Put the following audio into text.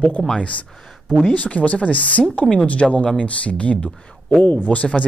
Pouco mais. Por isso que você fazer 5 minutos de alongamento seguido ou você fazer